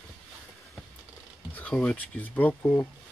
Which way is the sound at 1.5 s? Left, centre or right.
Centre.